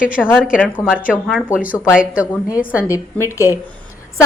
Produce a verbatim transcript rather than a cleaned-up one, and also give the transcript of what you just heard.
शहर किरणकुमार चव्हाण, पोलीस उपायुक्त गुन्हे संदीप मिटके.